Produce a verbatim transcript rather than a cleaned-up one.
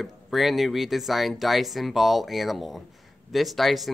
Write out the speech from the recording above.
Brand new redesigned Dyson Ball Animal. This Dyson